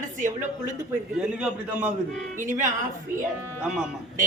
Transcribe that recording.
மனசு எவ்வளவு குளிர்ந்து போயிருக்கு. எனக்கு அப்படிதான் இருக்குது. இனிமே ஆஃபியா. ஆமா ஆமா.